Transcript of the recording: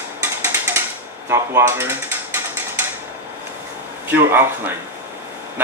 Tap water, pure alkaline.